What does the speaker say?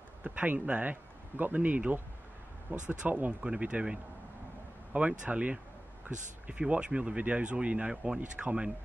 The paint there, I've got the needle. What's the top one going to be doing? I won't tell you, because if you watch my other videos, all you know, I want you to comment.